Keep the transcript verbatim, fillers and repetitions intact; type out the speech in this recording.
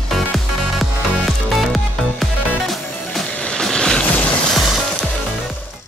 (no speech)